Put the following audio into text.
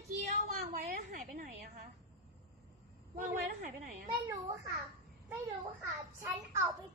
กี้วางไว้แล้วหายไปไหนอะคะ วางไว้แล้วหายไปไหนอะ ไม่รู้ค่ะ ไม่รู้ค่ะ ฉันเอาไป